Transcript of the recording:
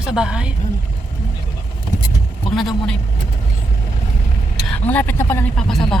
Sa bahay? Huwag na daw muna. Ang lapit na pala ni Papa sa bahay.